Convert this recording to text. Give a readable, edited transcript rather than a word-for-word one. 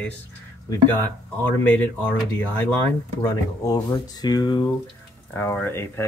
We've got automated RODI line running over to our Apex.